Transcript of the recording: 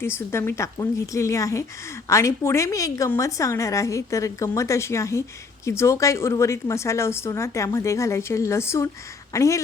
तीसुद्धा मी टाकून घेतलेली आहे. आणि पुढे मी एक गंमत सांगणार आहे. तर गंमत अशी आहे की जो काही उर्वरित मसाला असतो ना, त्यामध्ये घालायचे लसूण आणि हे.